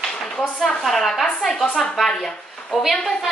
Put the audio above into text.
Y cosas para la casa y cosas varias. Os voy a empezar.